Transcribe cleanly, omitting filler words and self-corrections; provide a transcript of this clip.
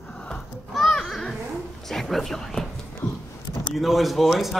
Zach, move your hand. You know his voice?